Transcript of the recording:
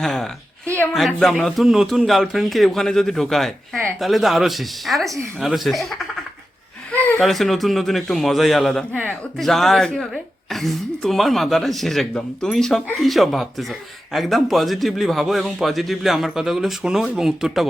হ্যাঁ। কি এমন আছে রে? একদম নতুন নতুন গার্লফ্রেন্ডকে ওখানে যদি ঢোকায়, তাহলে তো আরো শেষ। আরো শেষ। আরো শেষ, কারণ সে নতুন নতুন একটু মজাই আলাদা। হ্যাঁ, উত্তেজনা বেশি হবে। তোমার মাথাটা শেষ একদম। তুমি সব কি সব ভাবতেছো? একদম পজিটিভলি ভাবো এবং পজিটিভলি আমার কথাগুলো শোনো এবং উত্তরটা।